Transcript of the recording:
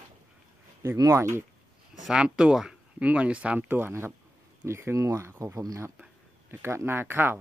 เลี้ยงงัวอีกสามตัว มีงัวอยู่สามตัวนะครับ นี่คืองัวของผมนะครับ แล้วก็นาข้าว